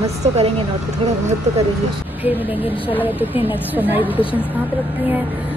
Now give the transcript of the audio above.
मस्त तो करेंगे नॉर्थ को, थोड़ा बहुत तो करेंगे। फिर मिलेंगे इंशाल्लाह। देखते हैं नेक्स्ट हमारी वेकेशन कहाँ पर लगती हैं।